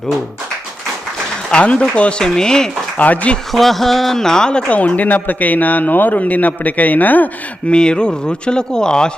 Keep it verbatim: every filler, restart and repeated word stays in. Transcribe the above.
అందుకోసమే అజిహ్వ నాలుక ఉండినప్పటికైనా నోరు ఉండినప్పటికైనా మీరు రుచులకు ఆశ.